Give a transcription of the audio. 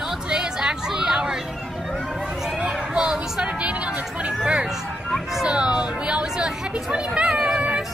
Today is actually our, well, we started dating on the 21st. So we always go, happy 21st!